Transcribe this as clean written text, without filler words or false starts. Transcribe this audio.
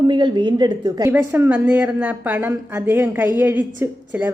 ഭൂമികൾ വീണ്ടെടുത്തു. കൈവശം വന്നുചേർന്ന പണം അദ്ദേഹം കൈയഴിച്ചു.